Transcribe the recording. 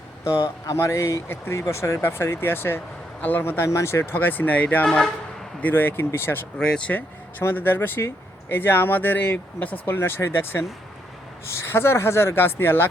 তো আমার এই 31 বছরের ব্যবসার ইতিহাসে আল্লাহর মতো আমি মানুষের ঠকাইছি না, এটা আমার দৃঢ় একিন বিশ্বাস রয়েছে। সমাজের দেশবাসী, এই যে আমাদের এই মেসার্স পলি নার্সারি দেখছেন, হাজার হাজার গাছ নিয়ে, লাখ।